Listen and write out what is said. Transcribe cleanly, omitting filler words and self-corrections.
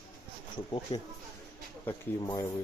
Що поки такий має вигляд.